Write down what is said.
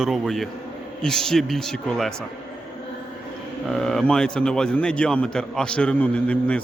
Здорової і ще більші колеса. Мається на увазі не діаметр, а ширину не.